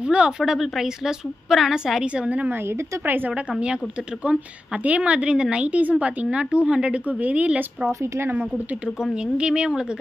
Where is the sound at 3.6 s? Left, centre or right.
Centre.